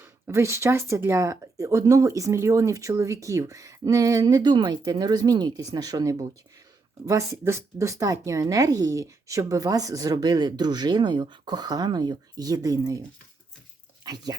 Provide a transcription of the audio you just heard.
Ви щастя для одного із мільйонів чоловіків. Не думайте, не розмінюйтесь на що-небудь. У вас достатньо енергії, щоб вас зробили дружиною, коханою, єдиною. А як?